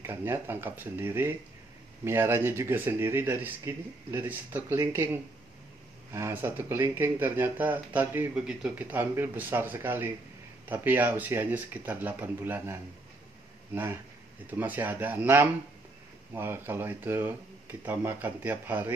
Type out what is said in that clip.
Ikannya tangkap sendiri, miaranya juga sendiri dari segini, dari satu kelingking. Nah, satu kelingking ternyata tadi begitu kita ambil besar sekali, tapi ya usianya sekitar 8 bulanan. Nah, itu masih ada 6. Wah, kalau itu kita makan tiap hari.